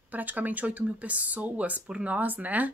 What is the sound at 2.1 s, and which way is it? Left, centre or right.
Speech, right.